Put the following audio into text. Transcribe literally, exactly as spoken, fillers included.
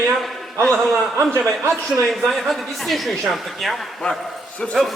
Ya. Allah Allah amca bey, at şuna imzayı, hadi bitsin şu iş artık ya. Bak sırf.